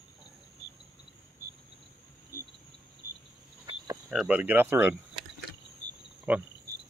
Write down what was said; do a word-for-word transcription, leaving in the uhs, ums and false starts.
Everybody, get off the road. Come on.